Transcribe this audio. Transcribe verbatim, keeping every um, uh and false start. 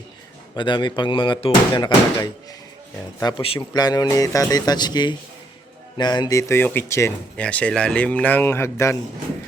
Madami pang mga tukod na nakalagay. Yan. Tapos yung plano ni Tatay Tatsuki na andito yung kitchen. Yan, sa ilalim ng hagdan.